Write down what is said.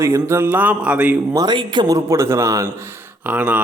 என்றெல்லாம் அதை மறைக்க முற்படுகிறான். ஆனால்